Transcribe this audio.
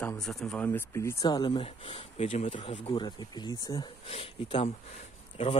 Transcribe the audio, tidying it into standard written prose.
Tam za tym wałem jest Pilica, ale my pojedziemy trochę w górę tej Pilicy i tam rower.